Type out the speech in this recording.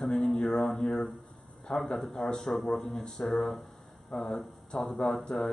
Coming into your own here, got the PowerStroke working, etc. Talk about